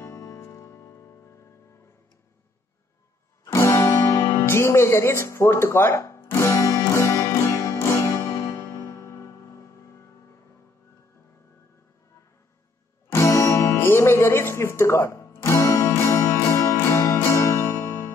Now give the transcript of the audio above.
G major is fourth chord. A major is fifth chord.